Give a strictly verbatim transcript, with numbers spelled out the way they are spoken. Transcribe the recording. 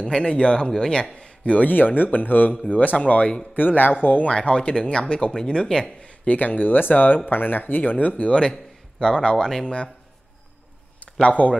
Thấy nó dơ không rửa nha, rửa với dầu nước bình thường, rửa xong rồi cứ lau khô ở ngoài thôi chứ đừng ngâm cái cục này dưới nước nha. Chỉ cần rửa sơ phần này nè, dưới vòi nước rửa đi, rồi bắt đầu anh em lau khô.